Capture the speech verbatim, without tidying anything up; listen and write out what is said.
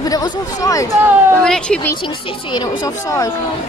But it was offside. We were literally beating City and it was offside.